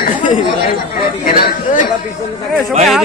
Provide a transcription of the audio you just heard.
ভাই।